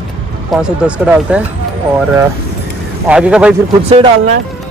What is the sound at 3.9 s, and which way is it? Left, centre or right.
Speech, right.